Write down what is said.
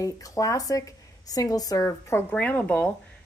A classic single serve programmable.